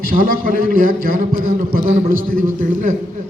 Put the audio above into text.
ಶಾಲಾ ಕಾಲೇಜುಗಳು ಯಾಕೆ ಜಾನಪದ ಅನ್ನೋ ಪದನ ಬಳಸ್ತಿದೀವಿ ಅಂತ ಹೇಳಿದ್ರೆ.